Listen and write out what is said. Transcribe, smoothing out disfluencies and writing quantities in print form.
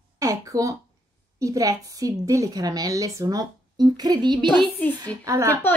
Ecco, i prezzi delle caramelle sono incredibili. Bassissimi. Allora, che poi